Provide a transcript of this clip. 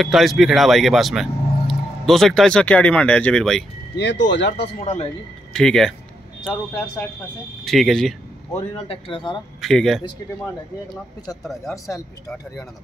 41 भी खड़ा भाई के पास में। 241 का क्या डिमांड है जबीर भाई? ये 2010 मॉडल है जी। ठीक है। चारों टायर साइड पैसे। ठीक है जी। ओरिजिनल ट्रैक्टर है सारा। ठीक है। इसकी डिमांड है जी 1,75,000, सेल्फ स्टार्ट, हरियाणा।